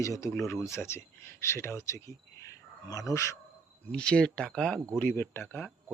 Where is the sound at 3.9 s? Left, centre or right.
Centre.